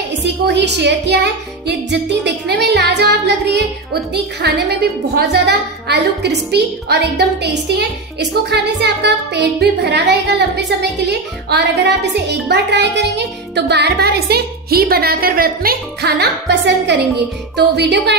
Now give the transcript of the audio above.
इसी को ही शेयर किया है। ये जितनी दिखने में लाजवाब लग रही है उतनी खाने में भी बहुत ज्यादा आलू क्रिस्पी और एकदम टेस्टी है। इसको खाने से आपका पेट भी भरा रहेगा लंबे समय के लिए, और अगर आप इसे एक बार ट्राई करेंगे तो बार बार इसे ही बनाकर व्रत में खाना पसंद करेंगे। तो वीडियो का